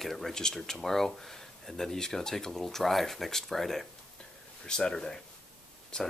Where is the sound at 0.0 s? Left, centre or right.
Centre.